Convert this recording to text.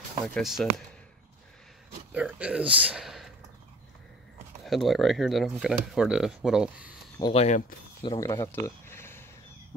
Like I said, there is a headlight right here that I'm gonna, or the little lamp that I'm gonna have to